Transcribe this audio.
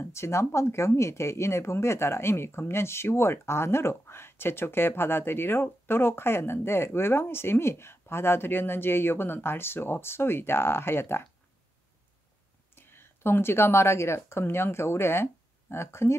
지난번 격리 대인의 분부에 따라 이미 금년 10월 안으로 재촉해 받아들이도록 하였는데 외방에서 이미 받아들였는지의 여부는 알 수 없소이다 하였다. 동지가 말하기를 금년 겨울에 큰일.